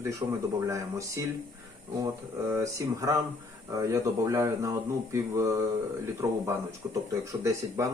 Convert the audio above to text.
Що ми додаємо? Сіль. От, 7 грам я додаю на одну півлітрову баночку. Тобто, якщо 10 баночок,